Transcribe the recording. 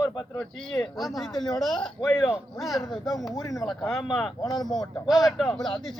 ஒரு 10 ரூபா டீ. ஒரு டீ தண்ணியோட போயிடும். முடிக்கிறது தான் உங்க ஊரின் வழக்கம். ஆமா. போனாலும் போகட்டும். போகட்டும். இவ்வளவு அதிசயம்.